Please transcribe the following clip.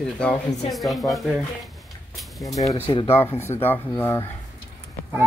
See the dolphins and stuff out there. You're gonna be able to see the dolphins. The dolphins are.